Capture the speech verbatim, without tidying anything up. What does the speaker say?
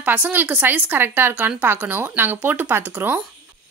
பசங்களுக்கு சைஸ் கரெக்டாக இருக்கான்னு பார்க்கணும். நாங்கள் போட்டு பார்த்துக்குறோம்.